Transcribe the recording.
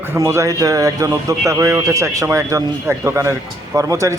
মুজাহিদ একজন উদ্যোক্তা হয়ে উঠেছে। একসময় এক দোকানের কর্মচারী।